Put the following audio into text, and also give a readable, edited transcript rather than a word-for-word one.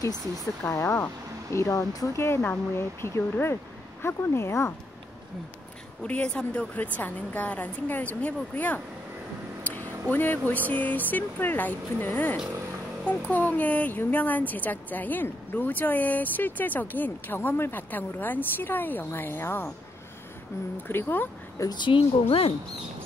수 있을까요? 이런 두 개의 나무의 비교를 하곤 해요. 우리의 삶도 그렇지 않은가라는 생각을 좀 해보고요. 오늘 보실 심플 라이프는 홍콩의 유명한 제작자인 로저의 실제적인 경험을 바탕으로 한 실화의 영화예요. 그리고 여기 주인공은